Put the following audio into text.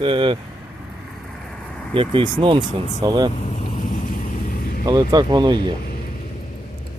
Це якийсь нонсенс, але так воно є.